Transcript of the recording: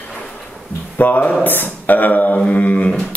But